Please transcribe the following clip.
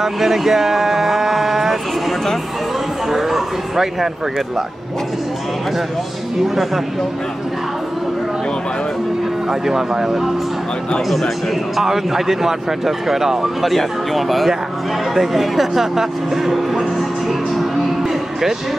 I'm gonna get one more time. Right hand for good luck. You want Violet? I do want Violet. I'll go back there. Oh, I didn't want Francesco at all, but yes. You want Violet? Yeah. Thank you. Good?